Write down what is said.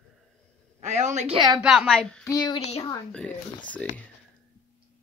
I only care about my beauty 100. Wait, let's see.